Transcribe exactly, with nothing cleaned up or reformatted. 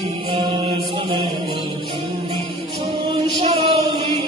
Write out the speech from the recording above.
از غم مهجوری چون شراری.